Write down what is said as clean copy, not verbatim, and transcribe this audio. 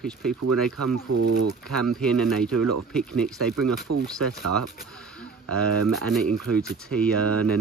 Turkish people, when they come for camping and they do a lot of picnics, they bring a full setup, and it includes a tea urn.